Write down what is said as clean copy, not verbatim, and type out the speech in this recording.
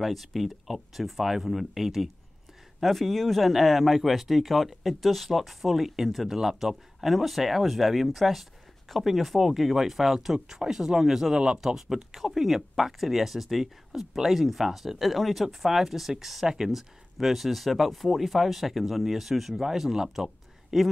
Write speed up to 580. Now, if you use a micro SD card, it does slot fully into the laptop, and I must say I was very impressed. Copying a 4 GB file took twice as long as other laptops, but copying it back to the SSD was blazing fast. It only took 5 to 6 seconds versus about 45 seconds on the ASUS Ryzen laptop. Even